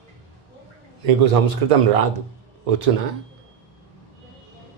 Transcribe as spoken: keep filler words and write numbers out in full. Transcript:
నీకు సంస్కృతం రాదు, వచ్చునా?